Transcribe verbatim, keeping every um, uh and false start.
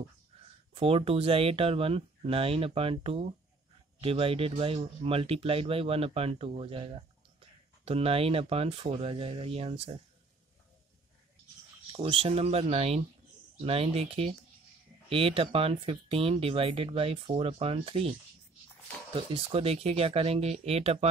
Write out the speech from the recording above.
four two ज़ा eight और one nine upon two divided by multiplied by one upon two हो जाएगा, तो nine upon four आ जाएगा ये answer. Question number nine nine देखिए, eight upon fifteen divided by four upon three. तो इसको देखिए क्या करेंगे, एट अपान।